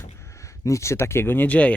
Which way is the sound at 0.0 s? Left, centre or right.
Left.